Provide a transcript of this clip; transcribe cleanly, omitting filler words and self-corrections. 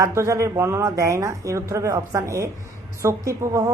খাদ্যজালের বর্ণনা দেয় না? এর উত্তর হবে অপশান এ, শক্তি প্রবাহ।